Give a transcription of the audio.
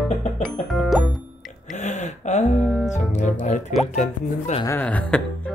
아, 정말 말 더럽게 안 듣는다.